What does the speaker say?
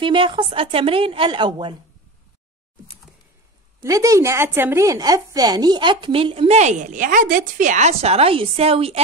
فيما يخص التمرين الأول. لدينا التمرين الثاني، أكمل ما يلي. عدد في 10 يساوي.